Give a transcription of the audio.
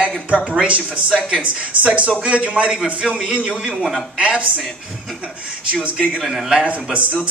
In preparation for seconds. Sex so good you might even feel me in you even when I'm absent. She was giggling and laughing, but still.